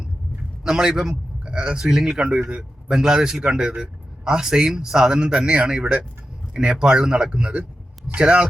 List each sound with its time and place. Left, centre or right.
0.6 s a man's voice: centre